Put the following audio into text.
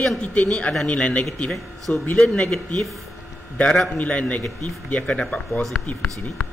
Yang titik ni adalah nilai negatif. So bila negatif darab nilai negatif, dia akan dapat positif di sini.